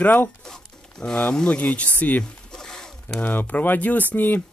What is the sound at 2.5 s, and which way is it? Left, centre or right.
Wild animals, centre.